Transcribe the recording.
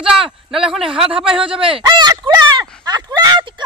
যা, নাহলে এখন হাত হাঁপাই হয়ে যাবে। এই আটকুড়া আটকুড়া, তুই।